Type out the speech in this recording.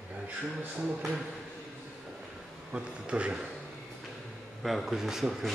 Дальше мы смотрим. Вот это тоже Павел Кузнецов.